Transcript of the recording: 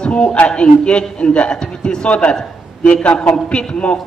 Who are engaged in the activities so that they can compete more.